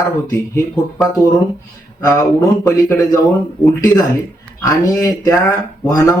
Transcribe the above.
होती ही फुटपाथवरून उडून पलीकडे जाऊन उलटी झाली आणि त्या वाहना.